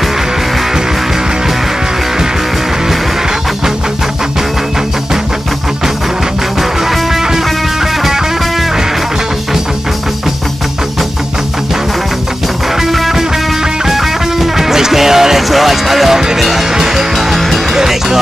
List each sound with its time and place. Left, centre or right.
6.8 s music: centre
12.8 s music: centre